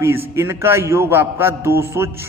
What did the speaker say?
20, इनका योग आपका 206।